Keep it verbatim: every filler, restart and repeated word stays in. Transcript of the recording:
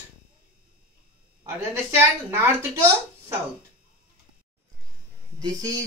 Are you understand? North to south. This is.